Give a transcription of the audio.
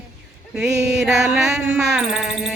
Viral Mann.